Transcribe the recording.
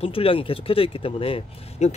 분출량이 계속 켜져 있기 때문에 이건.